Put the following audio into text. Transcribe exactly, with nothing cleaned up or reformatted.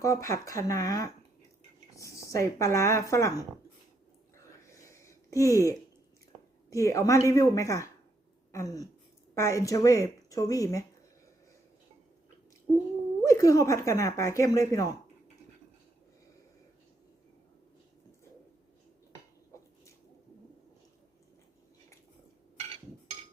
ก็ผัดคะน้า ใส่ปลาร้าฝรั่ง ที่ ที่เอามารีวิวไหมคะ อันปลาเอนโชเวโชวีไหม อุ้ยคือเขาผัดคะน้าปลาเข้มเลยพี่น้อง